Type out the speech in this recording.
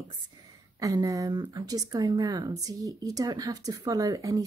And I'm just going round, so you don't have to follow any.